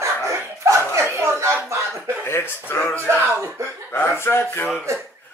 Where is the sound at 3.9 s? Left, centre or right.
Left.